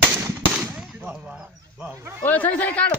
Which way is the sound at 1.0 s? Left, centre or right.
Right.